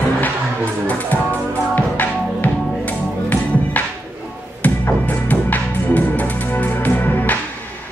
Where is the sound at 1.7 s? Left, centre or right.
Left.